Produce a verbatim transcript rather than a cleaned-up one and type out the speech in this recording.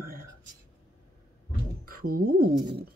Cool.